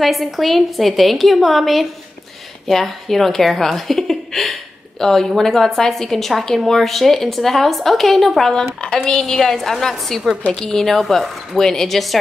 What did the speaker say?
Nice and clean. Say thank you, mommy. Yeah, you don't care, huh? Oh, you want to go outside so you can track in more shit into the house? Okay, no problem. I mean, you guys, I'm not super picky, you know, but when it just starts